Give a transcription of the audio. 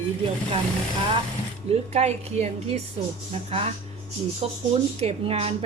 เดียวกันนะคะ หรือใกล้เคียงที่สุดนะคะนี่ก็กุ้นเก็บงานไป